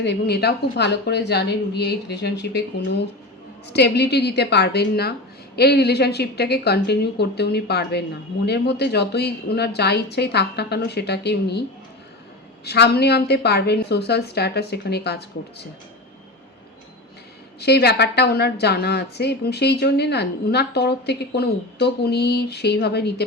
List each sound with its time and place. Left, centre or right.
0.0 s a woman's voice: left
12.6 s a woman's voice: left
17.6 s a woman's voice: left